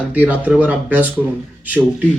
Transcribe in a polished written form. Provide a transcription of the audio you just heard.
अगदी रात्रभर अभ्यास करून शेवटी.